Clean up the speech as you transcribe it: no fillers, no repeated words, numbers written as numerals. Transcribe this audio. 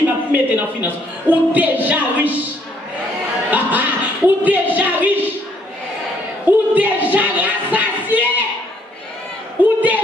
Mete nan finans. Ou deja rich. Ou deja rich. Ou deja rasasye. Ou.